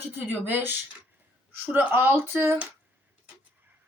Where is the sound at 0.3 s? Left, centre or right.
Right.